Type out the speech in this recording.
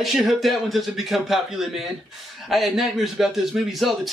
I sure hope that one doesn't become popular, man. I had nightmares about those movies all the